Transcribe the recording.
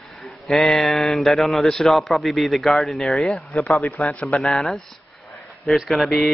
And I don't know, this would all probably be the garden area. He'll probably plant some bananas. There's going to be